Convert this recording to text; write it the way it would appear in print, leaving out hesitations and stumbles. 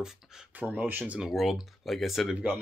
promotions in the world. Like I said, they've got